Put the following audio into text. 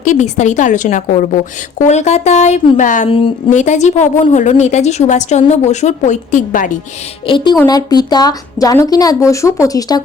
বিস্তারিত আলোচনা করব। কলকাতায় নেতাজি ভবন হলো নেতাজি সুভাষচন্দ্র বসুর পৈতৃক বাড়ি। এটি ওনার পিতা জানকীনাথ বসু প্রতিষ্ঠা।